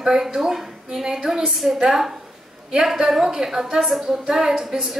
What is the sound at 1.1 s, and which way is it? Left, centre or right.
Speech, right.